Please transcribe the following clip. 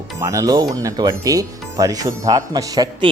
మనలో ఉన్నటువంటి పరిశుద్ధాత్మ శక్తి.